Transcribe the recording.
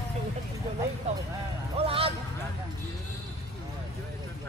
Cố lên.